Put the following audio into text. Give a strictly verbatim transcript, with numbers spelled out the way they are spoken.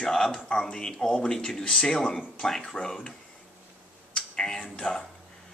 Job on the Albany to New Salem Plank Road, and uh,